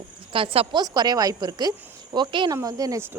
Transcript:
Suppose குறைய வாய்ப்பு இருக்குது. ஓகே, நம்ம வந்து நெக்ஸ்ட்.